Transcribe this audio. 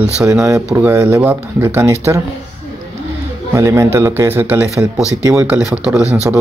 El solenoide de purga del EVAP del canister. Me alimenta lo que es el positivo, el calefactor del sensor de